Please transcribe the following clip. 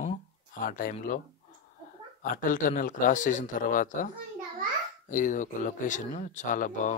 ఆ టైంలో Atal tunnel cross చేసిన తర్వాత ఇది ఒక లొకేషన్ చాలా బాగుంది.